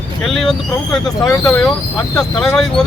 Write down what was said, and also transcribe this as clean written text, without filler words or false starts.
ಎಲ್ಲಿ ಒಂದು ಪ್ರಮುಖ ಸ್ಥಳಗಳಿದ್ದಾವೆಯೋ ಅಂಥ ಸ್ಥಳಗಳಿಗೆ ಹೋದ.